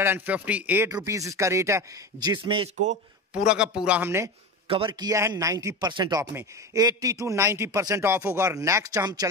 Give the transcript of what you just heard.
58 rupees इसका rate है, जिसमें इसको पूरा का पूरा हमने कवर किया है 90% ऑफ में, 80 to 90% of होगा। और नेक्स्ट हम चले।